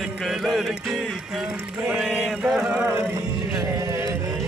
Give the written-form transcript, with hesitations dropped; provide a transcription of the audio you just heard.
एक लड़की की प्रेम कहानी है।